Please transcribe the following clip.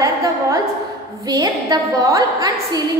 The walls where the wall and ceiling.